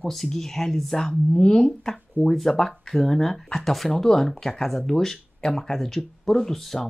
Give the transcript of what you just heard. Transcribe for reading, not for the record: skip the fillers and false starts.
Conseguir realizar muita coisa bacana até o final do ano, porque a casa 2 é uma casa de produção.